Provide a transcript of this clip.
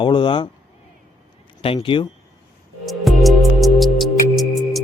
அவ்வளோதான். Thank you.